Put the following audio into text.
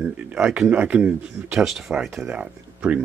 I can testify to that pretty